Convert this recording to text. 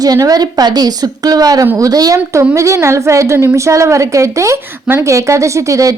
జనవరి 10 శుక్రవారం ఉదయం 9:45 నిమిషాల వరకు అయితే మనకి ఏకాదశి తిథి.